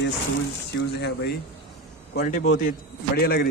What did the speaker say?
ये शूज़ है भाई, क्वालिटी बहुत ही बढ़िया लग रही।